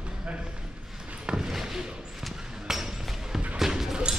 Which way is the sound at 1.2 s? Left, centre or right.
Centre.